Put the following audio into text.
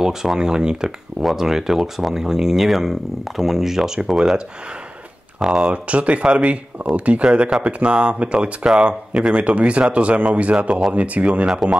Eloxovaný hliník, tak uvádzam, že je to eloxovaný hliník, neviem k tomu nič ďalšie povedať. A čo sa tej farby týka, je taká pekná, metalická, neviem, vyzerá to zaujímavé, vyzerá to hlavne civilne.